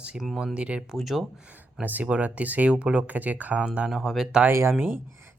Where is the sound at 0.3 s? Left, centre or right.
Centre.